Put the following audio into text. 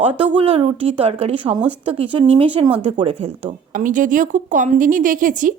অতগুলো রুটি তরকারি সমস্ত কিছু নিমেষের মধ্যে করে ফেলতো। আমি যদিও খুব কম দিনই দেখেছি।